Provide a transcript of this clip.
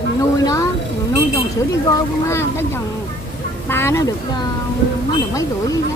Nuôi nó, nuôi còn sữa đi vô không á, tới chừng ba nó được mấy tuổi.